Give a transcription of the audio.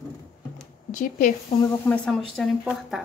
De perfume, eu vou começar mostrando importado.